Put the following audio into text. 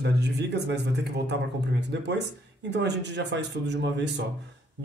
De vigas, mas vai ter que voltar para comprimento depois, então a gente já faz tudo de uma vez só.